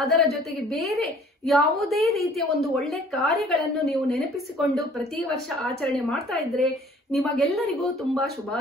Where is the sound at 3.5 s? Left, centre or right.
Left.